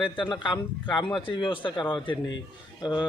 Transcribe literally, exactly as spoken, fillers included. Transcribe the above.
आहेत त्यांना काम कामाची व्यवस्था करावी त्यांनी. अ,